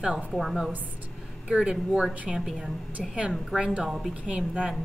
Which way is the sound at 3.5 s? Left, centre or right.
Right.